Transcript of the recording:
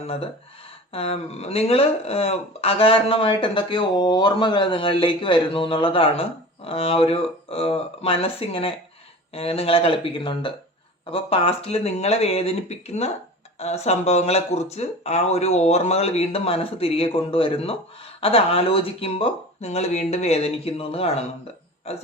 നിങ്ങൾ അകാരണമായിട്ട് എന്തൊക്കെയോ ഓർമ്മകൾ നിങ്ങളിലേക്ക് വരുന്നു എന്നുള്ളതാണ്. ആ ഒരു മനസ്സിങ്ങനെ നിങ്ങളെ കളിപ്പിക്കുന്നുണ്ട്. അപ്പോൾ പാസ്റ്റിൽ നിങ്ങളെ വേദനിപ്പിക്കുന്ന സംഭവങ്ങളെക്കുറിച്ച് ആ ഒരു ഓർമ്മകൾ വീണ്ടും മനസ്സ് തിരികെ കൊണ്ടുവരുന്നു. അത് ആലോചിക്കുമ്പോൾ നിങ്ങൾ വീണ്ടും വേദനിക്കുന്നു എന്ന് കാണുന്നുണ്ട്. അത്.